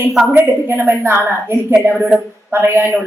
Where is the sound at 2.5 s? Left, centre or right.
Right.